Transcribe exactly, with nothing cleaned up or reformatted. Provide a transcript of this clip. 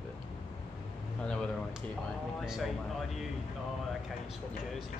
But I don't know whether I want to keep my nickname Oh, so or my... oh, do you? Oh, okay. You swap Yeah. jerseys.